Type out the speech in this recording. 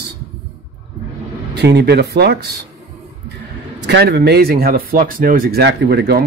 Teeny bit of flux. It's kind of amazing how the flux knows exactly where to go. I'm